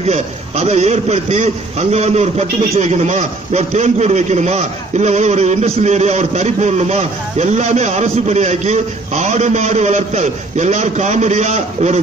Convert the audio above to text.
அதை ஏற்படுத்தி அங்க வந்து ஒரு பட்டுப்பூச்சி வைக்கணுமா, ஒரு தேன்கூடு வைக்கணுமா, இல்ல ஒரு இண்டஸ்ட்ரியல் ஏரியா ஒரு தறி போடணுமா, எல்லாமே அரசு பணியாக்கி ஆடு மாடு வளர்த்தல் எல்லாரும் காமெடியா ஒரு.